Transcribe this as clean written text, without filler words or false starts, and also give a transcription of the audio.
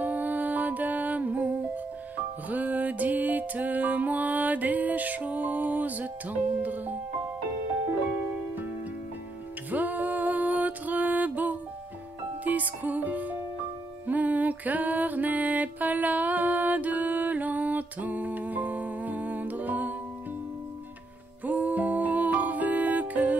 D'amour, redites-moi des choses tendres. Votre beau discours, mon cœur n'est pas las de l'entendre. Pourvu que